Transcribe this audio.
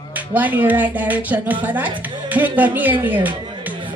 One in the right direction, enough of that. Bring go near, near.